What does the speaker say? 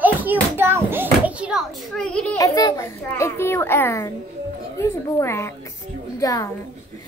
If you don't treat it, it will dry. If you use borax, don't.